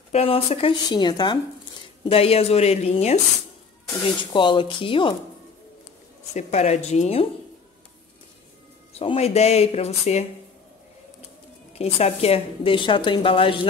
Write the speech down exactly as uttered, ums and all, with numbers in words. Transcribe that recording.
Pra nossa caixinha, tá? Daí as orelhinhas, a gente cola aqui, ó, separadinho. Só uma ideia aí pra você, quem sabe quer deixar a tua embalagem.